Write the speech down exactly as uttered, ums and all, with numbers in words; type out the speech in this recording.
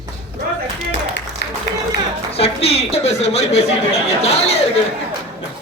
சக்தி பேசுற மாதிரி பேசிட்டு இருக்கீங்க, ஜாலியா இருக்கு.